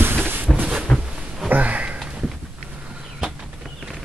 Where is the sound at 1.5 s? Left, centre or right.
Right.